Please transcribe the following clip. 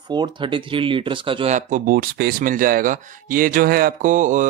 433 litres का जो है आपको बूट स्पेस मिल जाएगा। ये जो है आपको